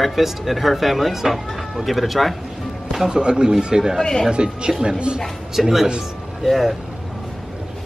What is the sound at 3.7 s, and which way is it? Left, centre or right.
Speech, centre.